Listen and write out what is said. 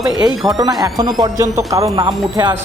তবে এই ঘটনা এখনও পর্যন্ত কারো নাম উঠে আসে।